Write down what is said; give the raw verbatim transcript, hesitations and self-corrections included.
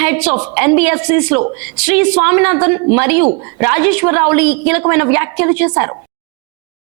Heads of NBFCs లో శ్రీ స్వామినాథన్ మరియు రాజేశ్వరరావులు ఈ కీలకమైన వ్యాఖ్యలు చేశారు.